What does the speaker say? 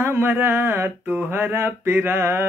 हमरा तोहरा पेरा।